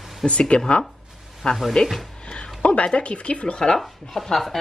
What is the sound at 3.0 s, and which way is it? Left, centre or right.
Speech, left.